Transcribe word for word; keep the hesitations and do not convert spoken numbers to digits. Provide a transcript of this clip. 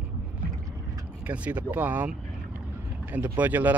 You can see the palm and the Burj Al.